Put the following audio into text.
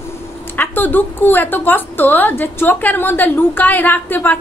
এত দুঃখ, এত কষ্ট যে চোখের মধ্যে লুকায় রাখতে পারছি।